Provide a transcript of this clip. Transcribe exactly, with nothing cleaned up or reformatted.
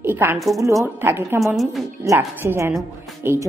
এই কানকোগুলো থাকলে কেমন লাগছে যেন, এই।